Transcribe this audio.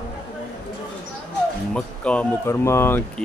मक्का मुकर्रमा की।